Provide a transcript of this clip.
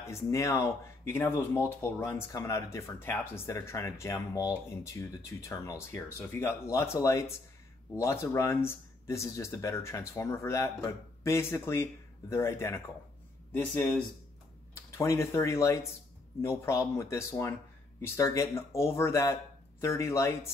Is now you can have those multiple runs coming out of different taps instead of trying to jam them all into the two terminals here. So if you got lots of lights, lots of runs, this is just a better transformer for that. But basically they're identical. This is 20 to 30 lights, no problem with this one. You start getting over that 30 lights,